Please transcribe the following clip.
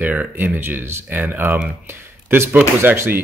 Their images. And this book was actually